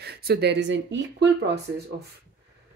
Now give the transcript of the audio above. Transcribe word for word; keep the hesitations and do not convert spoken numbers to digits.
So there is an equal process of